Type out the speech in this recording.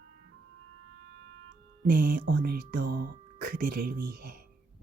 네, 오늘도 그대를 위해.